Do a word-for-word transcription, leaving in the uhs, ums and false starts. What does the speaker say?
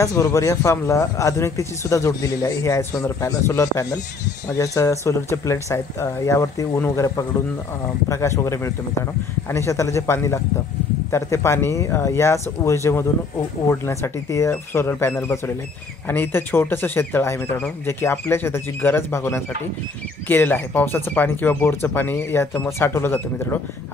त्याचबरोबर या फार्मला आधुनिकतेची सुद्धा जोड दिलेली आहे. हे आहे solar panel solar panel म्हणजे याचं सोलरचे प्लेट्स आहेत. अ, यावरती ऊन वगैरे पकडून अ, प्रकाश वगैरे मिळतो मित्रांनो. आणि शेताला जे पाणी लागतं तर ते पाणी अ, याच ऊर्जेमधून उ- ओढण्यासाठी ते सोलर पॅनल बसवलेले आहेत. आणि इथं छोटंसं शेततळ आहे मित्रांनो, जे की आपल्या शेताची गरज भागवण्यासाठी केलेलं आहे. पावसाचं पाणी किंवा बोरचं पाणी यात मग साठवलं जातं मित्रांनो.